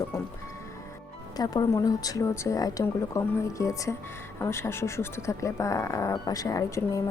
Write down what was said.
এরকম। তারপরে মনে হচ্ছিল যে আইটেমগুলো কম হয়ে গিয়েছে। আমার শাশুড়ি সুস্থ থাকলে বা বাসায় আরেকজন মেয়ে।